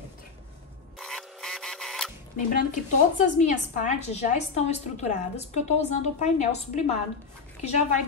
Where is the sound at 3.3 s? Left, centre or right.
Left.